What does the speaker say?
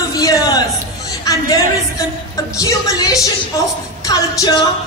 Of years, and there is an accumulation of culture.